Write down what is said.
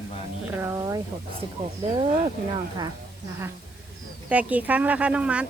166เด้อพี่น้องค่ะนะคะ แต่กี่ครั้งแล้วคะน้องมัด?